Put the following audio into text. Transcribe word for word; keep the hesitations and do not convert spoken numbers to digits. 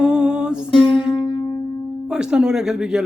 Si. Baştan oraya kadar bir gel.